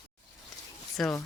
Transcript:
So.